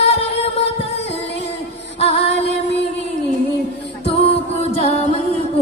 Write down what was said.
रहमतल लिल आलमीन तू कुजा मन।